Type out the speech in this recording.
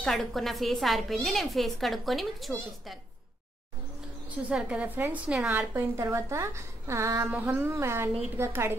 కడుక్కున్న ఫేస్ ఆరిపోయింది. నేను ఫేస్ కడుక్కొని మీకు చూపిస్తాను. చూసారు కదా ఫ్రెండ్స్, నేను ఆరిపోయిన తర్వాత మొహం నీట్గా కడిగి.